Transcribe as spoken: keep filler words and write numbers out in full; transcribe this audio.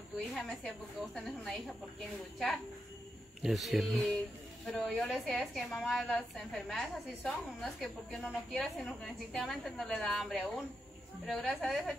Tu hija me decía, porque vos tenés una hija por quien luchar. Es cierto. Y, pero yo le decía, es que mamá, las enfermedades así son, no es que porque uno no quiera, sino que definitivamente no le da hambre a uno. Pero gracias a Dios.